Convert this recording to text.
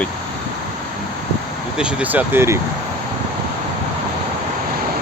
2010 рік.